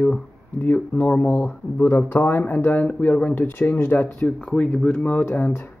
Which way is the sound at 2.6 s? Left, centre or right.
Left.